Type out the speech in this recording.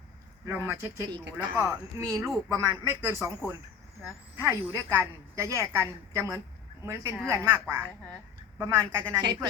เรามาเช็คดูแล้วก็มีลูกประมาณไม่เกินสองคน นะ ถ้าอยู่ด้วยกันจะแยกกันจะเหมือนเป็นเพื่อนมากกว่า อ่าฮะ ประมาณกาญจนามีเพื่อน